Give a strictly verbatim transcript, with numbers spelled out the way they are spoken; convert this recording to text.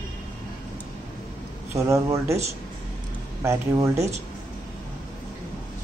Solar voltage, battery voltage.